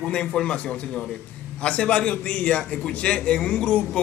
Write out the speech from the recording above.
Una información, señores. Hace varios días escuché en un grupo.